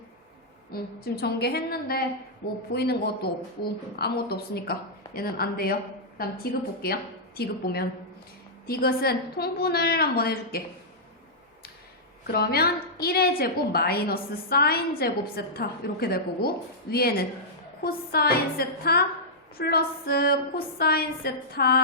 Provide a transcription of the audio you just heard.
응, 지금 전개했는데 뭐 보이는 것도 없고 아무것도 없으니까 얘는 안 돼요. 그 다음 디귿 볼게요. 디귿 보면 디귿은 통분을 한번 해줄게. 그러면 1의 제곱 마이너스 사인 제곱 세타 이렇게 될 거고, 위에는 코사인 세타 플러스 코사인 세타.